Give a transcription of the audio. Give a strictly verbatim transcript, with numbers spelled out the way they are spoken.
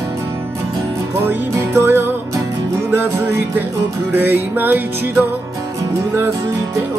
恋人よ、うなずいておくれ、今一度うなずいて。